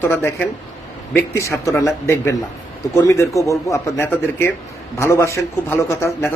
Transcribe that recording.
দেখেন, ব্যক্তি স্বার্থটা দেখবেন না। তো কর্মীদেরকেও বলবো, আপনার নেতাদেরকে ভালোবাসেন, খুব ভালো কথা। নেতা।